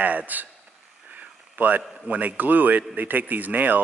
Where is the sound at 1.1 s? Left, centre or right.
Right.